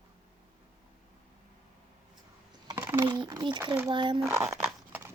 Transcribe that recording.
Ми її відкриваємо.